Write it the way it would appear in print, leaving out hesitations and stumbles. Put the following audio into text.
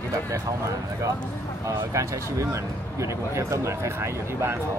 ที่แบบได้เข้ามา แล้วก็ การใช้ชีวิตเหมือนอยู่ในกรุงเทพก็เหมือนคล้ายๆอยู่ที่บ้านเขา